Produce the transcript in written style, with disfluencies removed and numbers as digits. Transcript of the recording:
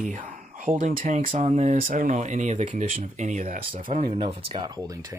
Holding tanks on this. I don't know any of the condition of any of that stuff. I don't even know if it's got holding tanks.